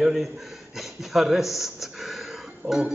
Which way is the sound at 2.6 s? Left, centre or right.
Right.